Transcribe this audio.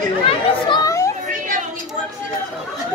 Hi, Miss Wallace.